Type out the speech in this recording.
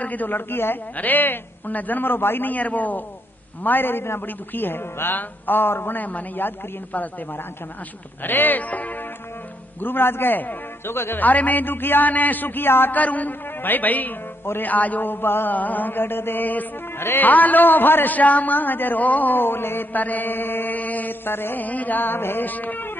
की जो लड़की है, अरे। उनने जन्म रो भाई नहीं है, वो मायरे री बिना बड़ी दुखी है। वाह। और उन्हें मने याद करी इन पर मारा आंखें में आंसू टपके। अरे। गुरु महाराज कहे, अरे मैं दुखिया ने सुखिया करूं। भाई, भाई। और आयो बागड़ देश। अरे। हालो भरसा माजरो ले तरे तरे रा भेष।